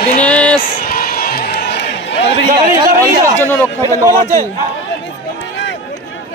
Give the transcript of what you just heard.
দীনেশ অল্পের জন্য রক্ষা পেল বলটি।